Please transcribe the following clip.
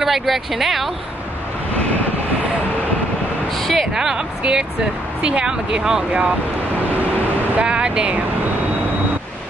The right direction now. Shit, I'm scared to see how I'm gonna get home, y'all. God damn.